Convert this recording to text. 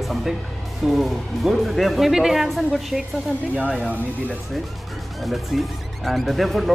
Something. So good. They have maybe they have some good shakes or something. Yeah, maybe let's say. Let's see. And they've got.